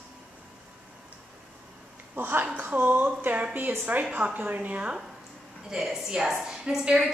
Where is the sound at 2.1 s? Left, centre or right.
Right.